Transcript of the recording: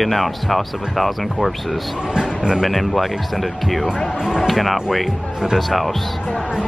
Announced House of a Thousand Corpses in the Men in Black extended queue. I cannot wait for this house.